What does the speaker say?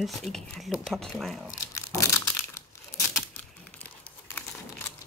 ស្អីគេលក់ថតស្លា។